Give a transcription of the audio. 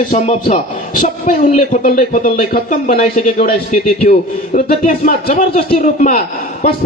सम्भव छ। सबै उनले खोतल्दै खोतल्दै खत्तम बनाइसकेको एउटा स्थिति थियो र त्यसमा जबरजस्ती रूपमा।